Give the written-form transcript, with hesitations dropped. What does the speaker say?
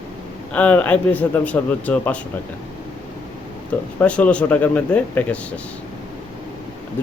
আর আইপিএসের দাম সর্বোচ্চ 500 টাকা। তো প্রায় 1600 টাকার মধ্যে প্যাকেজ শেষ।